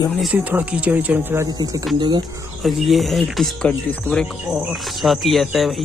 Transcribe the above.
हमने इसे थोड़ा कीचड़ वीचड़ चला दी इसलिए कम जगह। और ये है डिस्क ब्रेक, और साथ ही ऐसा है भाई।